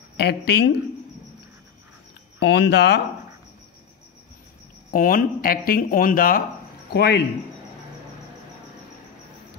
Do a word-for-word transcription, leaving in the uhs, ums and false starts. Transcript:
Acting on the on acting on the coil.